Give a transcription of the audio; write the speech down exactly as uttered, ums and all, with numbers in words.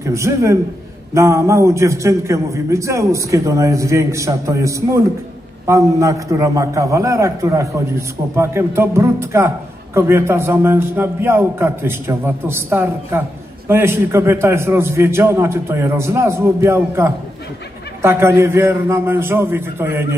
Żywym. Na małą dziewczynkę mówimy dzeus, kiedy ona jest większa, to jest mulk. Panna, która ma kawalera, która chodzi z chłopakiem, to brudka. Kobieta zamężna, białka, teściowa to starka. No jeśli kobieta jest rozwiedziona, to to je rozlazło białka. Taka niewierna mężowi, ty to jej nie.